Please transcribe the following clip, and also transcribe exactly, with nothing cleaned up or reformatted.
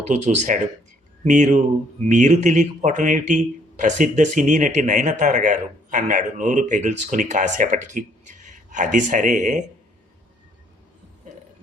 చూశాడు. మీరు మీరు తెలియకపోవటం ఏమిటి? ప్రసిద్ధ సినీ నటి నయనతార గారు అన్నాడు నోరు పెగుల్చుకుని కాసేపటికి. అది సరే.